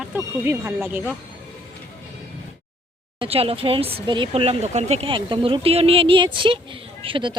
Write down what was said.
তো খুবই ভাল লাগে গো। চলো ফ্রেন্ডস, বেরিয়ে পড়লাম দোকান থেকে, একদম রুটিও নিয়ে নিয়েছি শুধু।